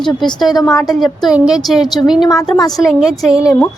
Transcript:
చూపిస్తూ ఏదో మాటలు చెప్తూ ఎంగేజ్ చేయొచ్చు. వీడిని మాత్రం అసలు ఎంగేజ్ చేయలేము.